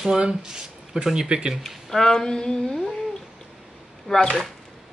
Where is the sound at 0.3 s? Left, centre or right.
Centre.